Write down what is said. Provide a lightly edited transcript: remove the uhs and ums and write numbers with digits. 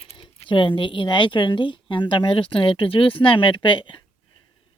చూడండి, ఈ రాయి చూడండి ఎంత మెరుస్తుంది, ఎటు చూసినా మెరుపే.